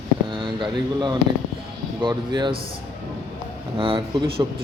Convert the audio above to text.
গাড়িগুলো অনেক গর্জিয়াস, খুবই শক্তি।